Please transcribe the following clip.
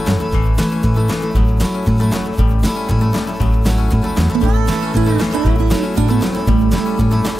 (no speech)